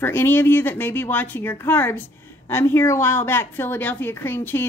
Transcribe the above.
For any of you that may be watching your carbs, I'm here a while back, Philadelphia cream cheese.